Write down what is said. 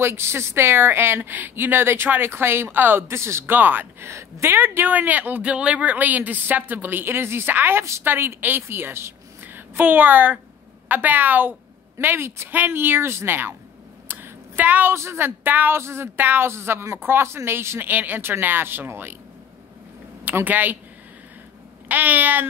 Like sits there and, you know, they try to claim, oh, this is God. They're doing it deliberately and deceptively. It is, I have studied atheists for about maybe 10 years now. Thousands and thousands and thousands of them across the nation and internationally. Okay? And